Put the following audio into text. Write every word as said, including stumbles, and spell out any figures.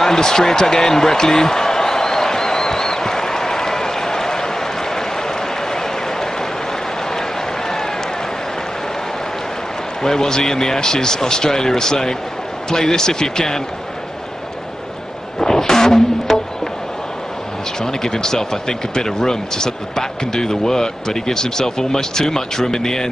And straight again, Brett Lee. Where was he in the Ashes? Australia are saying, play this if you can. He's trying to give himself, I think, a bit of room to so that the bat can do the work, but he gives himself almost too much room in the end.